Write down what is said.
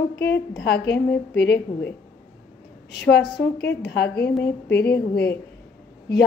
के धागे में पिरे हुए, श्वासों के धागे में पिरे हुए।